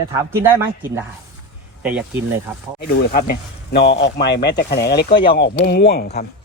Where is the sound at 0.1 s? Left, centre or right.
Centre.